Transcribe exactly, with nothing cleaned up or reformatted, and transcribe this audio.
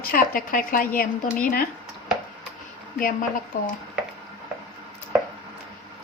ชาติจะคล้ายๆแยมตัวนี้นะ แยมมะละกอ